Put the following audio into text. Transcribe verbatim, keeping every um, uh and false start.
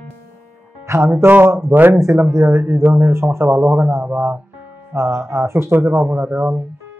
আমি তো ধরে নিয়েছিলাম যে এই ধরনের সমস্যা ভালো হবে না বা সুস্থ হতে পারবো না, কারণ।